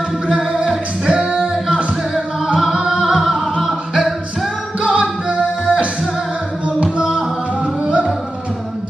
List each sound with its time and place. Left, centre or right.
0.3 s music: right
2.1 s music: centre
4.7 s music: right
7.2 s music: centre